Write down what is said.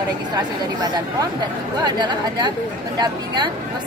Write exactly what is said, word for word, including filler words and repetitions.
Registrasi dari Badan P O M, dan kedua adalah ada pendampingan.